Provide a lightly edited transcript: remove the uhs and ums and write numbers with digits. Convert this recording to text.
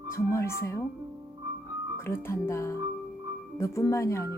정말이세요? 그렇단다. 너뿐만이 아니고.